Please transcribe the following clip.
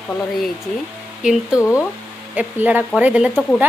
Colour ହେଇଯାଇଛି, କିନ୍ତୁ ଏ ପିଲାଟା କରେଇଦେଲେ ତ କୋଉଟା।